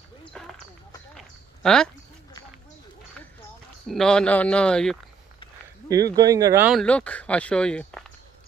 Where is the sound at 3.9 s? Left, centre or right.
Centre.